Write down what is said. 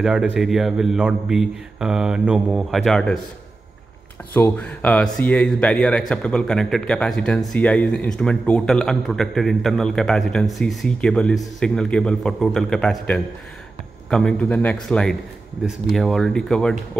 Hazardous area will not be no more hazardous. So CA is barrier acceptable connected capacitance, CI is instrument total unprotected internal capacitance, CC cable is signal cable for total capacitance. Coming to the next slide, this we have already covered.